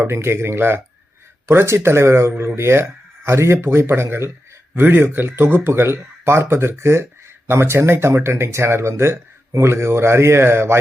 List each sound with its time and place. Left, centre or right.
0.0 s speech: right
4.8 s speech: right